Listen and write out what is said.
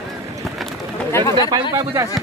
Paibu, paibu, ja.